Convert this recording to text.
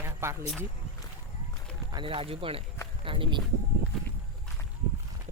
पार्लेजी आणि राजू पण आहे आणि मी.